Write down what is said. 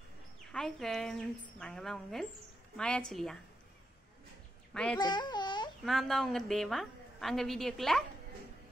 Hi friends, நாங்கள் தான் உங்கள் மாயாச்சலியா மாயாச்சலி, நான் தான் உங்கள் தேவா. வாங்க வீடியோக்குள்ளே.